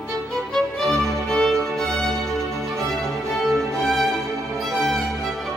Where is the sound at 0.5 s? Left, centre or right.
Centre.